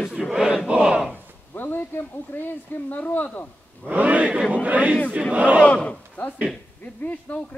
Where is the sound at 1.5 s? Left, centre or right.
Left.